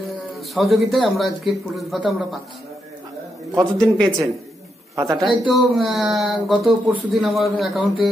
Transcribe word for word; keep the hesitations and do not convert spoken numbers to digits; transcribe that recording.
সহযোগিতায় আমরা আজকে পুলিশ ভাতা আমরা পাচ্ছি। কতদিন পেয়েছেন ভাতাটা? এই তো গত পরশুদিন আমার অ্যাকাউন্টে।